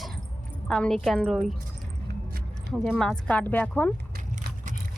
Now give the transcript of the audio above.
American রুই। যে মাছ কাটবে এখন।